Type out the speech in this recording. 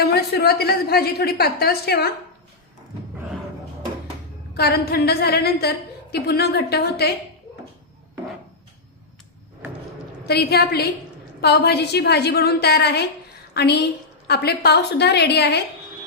त्यामुळे सुरुवातीलाच भाजी थोडी पातळच ठेवा, कारण थंड झाल्यानंतर ती पुन्हा घट्ट होते. तर इथे आपली पावभाजीची भाजी बनवून तयार आहे आणि आपले पावसुद्धा रेडी आहेत.